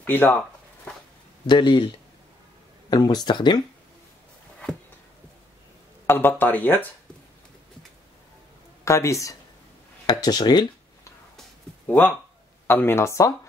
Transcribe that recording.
إلى دليل المستخدم، البطاريات، قابس التشغيل والمنصة.